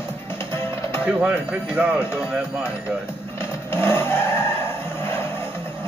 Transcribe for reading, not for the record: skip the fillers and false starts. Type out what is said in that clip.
$250 on that miner, guys.